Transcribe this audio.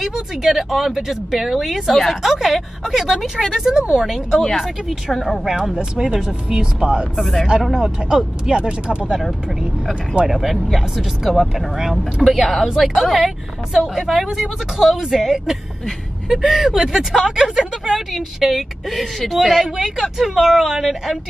Able to get it on, but just barely. So I was like, okay, let me try this in the morning. Oh, it looks like if you turn around this way, there's a few spots over there. I don't know how tight. Oh, yeah, there's a couple that are pretty wide open. Yeah, so just go up and around. But yeah, I was like, okay, so if I was able to close it with the tacos and the protein shake, when I wake up tomorrow on an empty